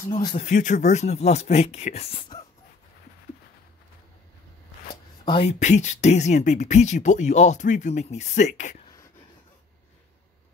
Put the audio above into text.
Known as the future version of Las Vegas. I, Peach, Daisy, and Baby Peachy, both you, all three of you make me sick.